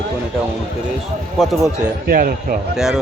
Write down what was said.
দেখুন এটা 29। কত বলছে? 1300।